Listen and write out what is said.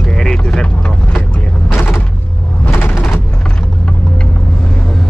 Erityisen rohkea mies.